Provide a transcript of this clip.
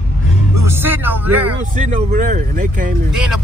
We were sitting over there. Yeah, we were sitting over there, and they came in. Then the